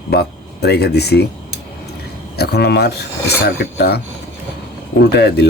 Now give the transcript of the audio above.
বাদ রেখে দিছি। এখন আমার সার্কিটটা উল্টায় দিলাম।